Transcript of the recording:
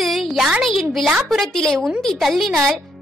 யானையின் விழாப்புறத்திலே உந்தி தள்ளினால்.